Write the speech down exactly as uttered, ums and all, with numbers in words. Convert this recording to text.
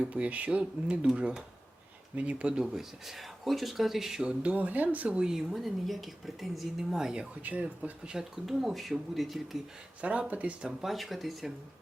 Що не дуже мені подобається. Хочу сказати, що до глянцевої в мене ніяких претензій немає. Хоча я спочатку думав, що буде тільки царапатись, там пачкатися.